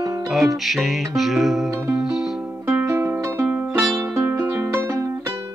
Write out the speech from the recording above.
of changes.